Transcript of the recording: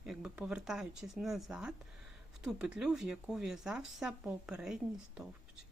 Якби повертаючись назад в ту петлю, в яку в'язався попередній стовпчик.